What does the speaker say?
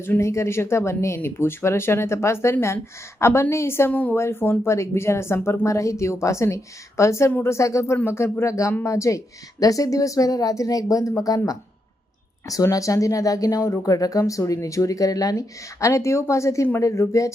રજૂ નહીં કરી શકતા બંનેની પૂછપરછ અને તપાસ દરમિયાન આ બંને ઈસમો મોબાઈલ ફોન પર એકબીજાના સંપર્કમાં રહી તેઓ પાસેની પલ્સર મોટરસાયકલ પર મકરપુરા ગામમાં જઈ દસેક દિવસ પહેલા રાત્રિના એક બંધ મકાનમાં સોના ચાંદીના દાગીનાઓ, રોકડ રકમ, સોડીની ચોરી કરેલાની અને તેઓ પાસેથી મળેલ રૂપિયા.